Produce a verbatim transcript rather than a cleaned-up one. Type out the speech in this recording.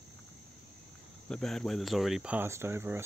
The bad weather's already passed over us.